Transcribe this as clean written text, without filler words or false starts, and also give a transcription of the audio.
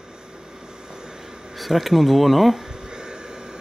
Será que não doou, não?